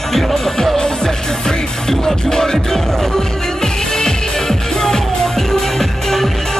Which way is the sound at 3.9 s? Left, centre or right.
Centre.